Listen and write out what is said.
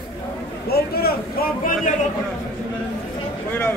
Doldurun kampanyalı. Buyur abi.